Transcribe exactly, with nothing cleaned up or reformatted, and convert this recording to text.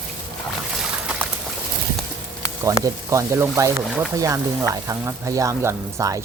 ก่อนจะก่อนจะลงไปผมก็พยายามดึงหลายครั้งนะพยายามหย่อนสาย